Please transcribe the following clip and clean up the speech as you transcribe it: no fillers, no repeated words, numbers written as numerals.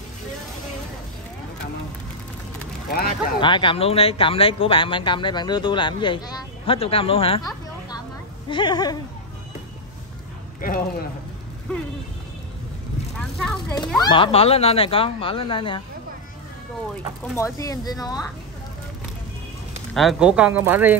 Quá trời. Rồi cầm luôn đi, cầm đây của bạn, bạn cầm đây, bạn đưa tôi làm cái gì? Hết tôi cầm luôn hả? Hết vô cầm hả? Cái không à. Làm sao kỳ vậy? Bỏ lên đây nè con, bỏ lên đây nè. Rồi, con bỏ riêng cho nó. À, của con bỏ riêng.